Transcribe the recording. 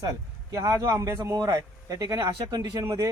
की हा जो आंब्याचा मोहर आहे त्या ठिकाणी अशा कंडिशनमध्ये.